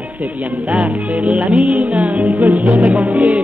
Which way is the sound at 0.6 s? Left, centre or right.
Right.